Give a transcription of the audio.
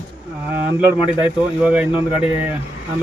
Unload ಮಾಡಿದ್ದಾಯಿತು. ಇವಾಗ ಇನ್ನೊಂದು ಗಾಡಿ.